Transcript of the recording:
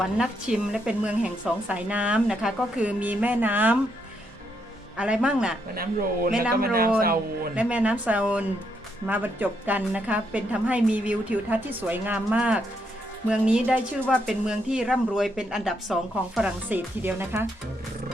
รค์นักชิมและเป็นเมืองแห่งสองสายน้ำนะคะ ก็คือมีแม่น้ำอะไรมั่งน่ะ แม่น้ำโรน แม่น้ำโรน แล้วก็แม่น้ำซาโวน และแม่น้ำซาโอนมาบรรจบกันนะคะ เป็นทำให้มีวิวทิวทัศน์ที่สวยงามมาก เมืองนี้ได้ชื่อว่าเป็นเมืองที่ร่ำรวยเป็นอันดับสองของฝรั่งเศสทีเดียวนะคะ